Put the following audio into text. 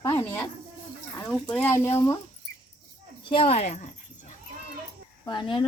पाण्यात आणि उकळी आल्यावर मग शेवाळ्या घालायच्या पाण्यात.